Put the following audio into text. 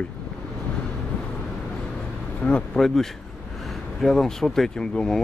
Вот, пройдусь рядом с вот этим домом.